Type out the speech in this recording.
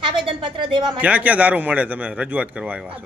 આવેદનપત્ર દેવા માટે. ક્યાં ક્યાં દારૂ મળે તમે રજૂઆત કરવા આવ્યા છો?